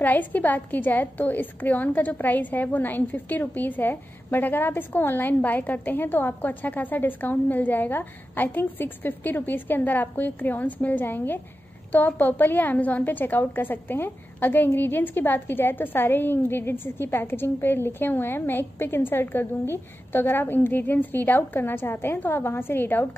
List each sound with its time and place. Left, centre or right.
0.0 s a woman's voice: left